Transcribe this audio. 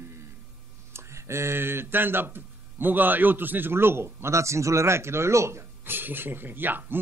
Tähendab, muga juhtus niisugune lugu, ma tahtsin sulle rääkida ühe loo, tead. Ja.